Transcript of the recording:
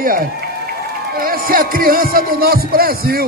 Essa é a criança do nosso Brasil.